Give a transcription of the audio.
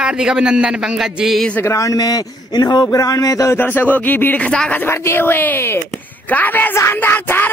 हार्दिक अभिनंदन पंकज जी। इस ग्राउंड में, in hope ground में तो दर्शकों की भीड़ खचाखच भरते हुए काफी शानदार।